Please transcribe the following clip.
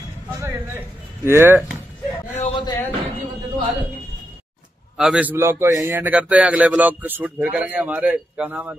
ये अब इस ब्लॉग को यहीं एंड करते हैं, अगले ब्लॉग को शूट फिर करेंगे। हमारे क्या नाम है?